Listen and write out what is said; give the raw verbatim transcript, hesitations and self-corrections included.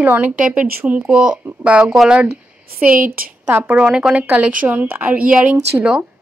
অনেক টাইপের ঝুমকো বা গলার সেট, তারপরে অনেক অনেক কালেকশন আর ইয়ারিং ছিল।